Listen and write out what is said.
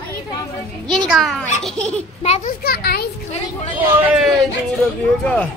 Unicorn. मैं तो उसका आईज ओए दूर अभी।